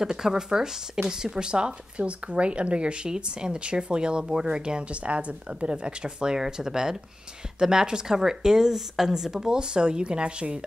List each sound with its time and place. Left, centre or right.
0.0 s speech: right
6.3 s speech: centre
8.7 s speech: centre
9.6 s speech: right